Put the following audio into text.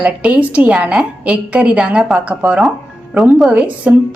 நல்ல டேஸ்டியான எக்கறி தாங்க பார்க்க போகிறோம். ரொம்பவே.